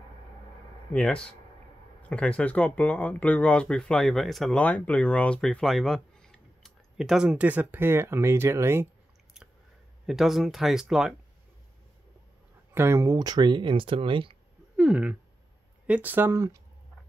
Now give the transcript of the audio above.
Yes. Okay, so it's got a blue raspberry flavour. It's a light blue raspberry flavour. It doesn't disappear immediately. It doesn't taste like going watery instantly. It's